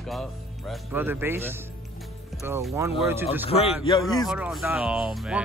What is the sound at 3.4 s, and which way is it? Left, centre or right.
Speech, centre.